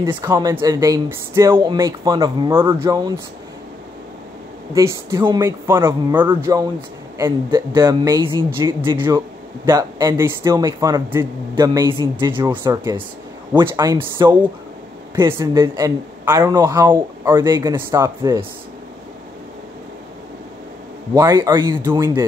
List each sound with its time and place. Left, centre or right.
0.0 s speech: centre
4.7 s speech: centre
13.6 s speech: centre
21.1 s speech: centre